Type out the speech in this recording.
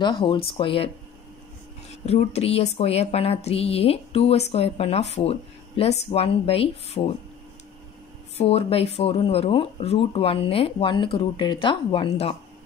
The whole square. Root 3 square பண்ணால் 3, 2 square பண்ணால் 4, plus 1 by 4, 4 by 4ன்னு வரும். ரூட் 1, 1க்கு ரூட் எடுத்தால் 1 தான்.